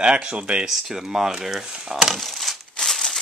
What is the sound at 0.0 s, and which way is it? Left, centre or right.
Speech, centre.